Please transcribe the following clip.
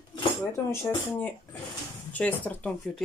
Поэтому сейчас они чай с тортом пьют.